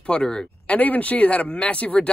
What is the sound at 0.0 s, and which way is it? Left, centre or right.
Speech, left.